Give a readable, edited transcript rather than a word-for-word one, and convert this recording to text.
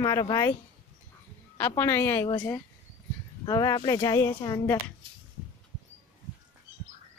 મારો ભાઈ આ પણ અહીંયા આવ્યો છે. હવે આપણે જઈએ છીએ અંદર.